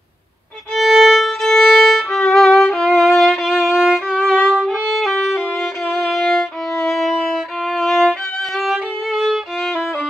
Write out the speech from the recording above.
(no speech)